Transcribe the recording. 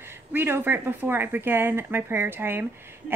Read over it before I begin my prayer time.